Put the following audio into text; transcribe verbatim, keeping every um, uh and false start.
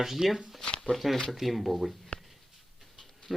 Є, проте не такий імбовий. Ну,